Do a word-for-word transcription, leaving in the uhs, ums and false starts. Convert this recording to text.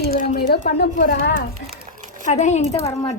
இவ நம்ம ஏதோ பண்ண போறா, அதான் என்கிட்ட வரமாட்டா.